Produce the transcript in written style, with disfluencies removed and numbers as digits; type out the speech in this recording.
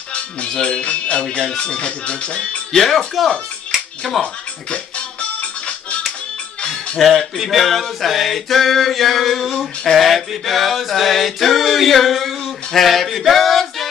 So, are we going to sing happy birthday? Yeah, of course. Come on. Okay. Happy birthday to you. Happy birthday to you. Happy birthday.